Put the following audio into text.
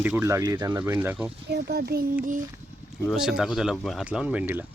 भेंडी कुठं लागली त्यांना भेंडी दाखव. हे बघ भेंडी. व्यवस्थित दाखव त्याला हात लावून भेंडीला.